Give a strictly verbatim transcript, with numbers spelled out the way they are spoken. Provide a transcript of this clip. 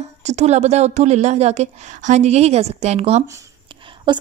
जित्थों लभदा उत्थों ले ला जाके। हाँ जी, यही कह सकते हैं इनको हम।